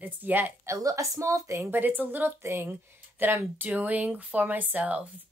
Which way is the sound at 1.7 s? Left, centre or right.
Right.